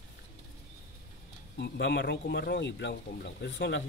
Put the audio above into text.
Va marrón con marrón y blanco con blanco. Esas son las